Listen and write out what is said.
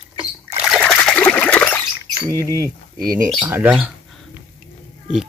Widih, ini ada